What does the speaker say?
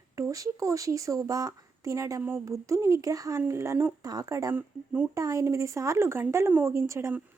టోషికోషి soba తినడము, బుద్ధుని విగ్రహాలను తాకడం, 108 సార్లు గంటలు మోగించడం.